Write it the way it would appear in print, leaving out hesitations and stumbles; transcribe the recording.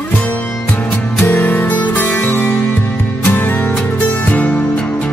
(no speech)